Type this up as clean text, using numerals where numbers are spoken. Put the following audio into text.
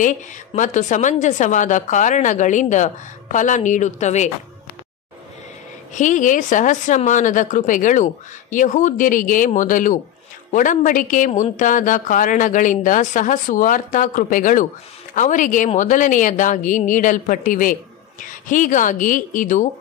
ಮತ್ತು ಸಮಂಜಸವಾದ ಕಾರಣಗಳಿಂದ ಫಲ ನೀಡುತ್ತವೆ. ಹೀಗೆ ಸಹಸ್ರಮಾನದ ಕೃಪೆಗಳು ಯಹೂದ್ಯರಿಗೆ ಮೊದಲು, ಒಡಂಬಡಿಕೆ ಮುಂತಾದ ಕಾರಣಗಳಿಂದ ಸಹ ಸುವಾರ್ತಾ ಕೃಪೆಗಳು ಅವರಿಗೆ ಮೊದಲನೆಯದಾಗಿ ನೀಡಲ್ಪಟ್ಟಿವೆ. ಹೀಗಾಗಿ ಇದು.